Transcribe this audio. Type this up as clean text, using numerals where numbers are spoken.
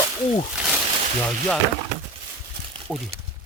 오, 야, 이 안에? 어디?